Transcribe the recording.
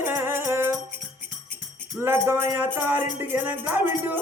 లగ్గమయ్య అత్తవారింటికి వెనక బిడ్డు.